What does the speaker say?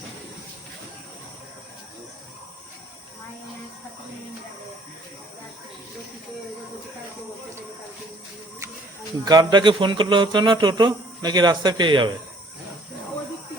গার্ডটাকে phone করলে হতো না টোটো, নাকি রাস্তায় পেয়ে যাবে?